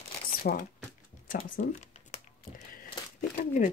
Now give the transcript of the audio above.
Swap. It's awesome. I think I'm going to